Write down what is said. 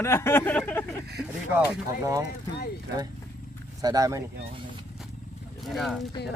อันนี้ก็ของน้องใช่ไหม ใส่ได้ไหมนี่ นี่น่าจะ